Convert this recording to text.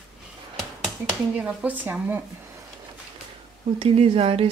E quindi la possiamo utilizzare.